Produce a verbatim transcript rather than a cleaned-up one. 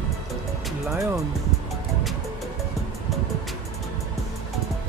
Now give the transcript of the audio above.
Lion.